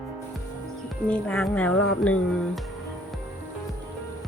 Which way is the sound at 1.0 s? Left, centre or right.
Centre.